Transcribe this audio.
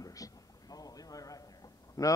Oh, Leroy Reichner. No.